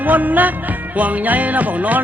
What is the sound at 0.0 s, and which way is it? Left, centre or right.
Music, right.